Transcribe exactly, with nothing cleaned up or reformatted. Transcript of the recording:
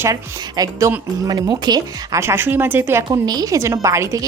একদম মানে মুখে। আর শাশুড়ি মা যেহেতু এখন নেই, সেজন্য বাড়ি থেকে।